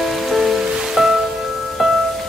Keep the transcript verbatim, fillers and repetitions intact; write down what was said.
(no speech)